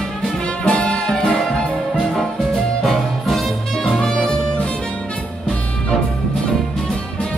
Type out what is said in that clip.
(no speech)